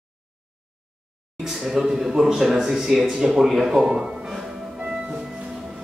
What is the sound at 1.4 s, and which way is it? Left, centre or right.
Speech, centre.